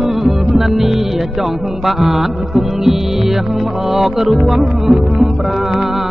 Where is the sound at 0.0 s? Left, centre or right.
Centre.